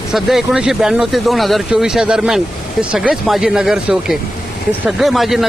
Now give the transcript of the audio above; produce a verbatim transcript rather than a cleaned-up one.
सध्या एकोणीसशे ब्याण्णव ते दोन हजार चोवीस या दरम्यान हे सगळेच माजी नगरसेवक आहे. हे सगळे माजी नगर.